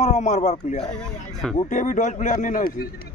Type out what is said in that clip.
ମାରବାର player, ଗୋଟିଏ ବି Dutch player ନି ନଏସି।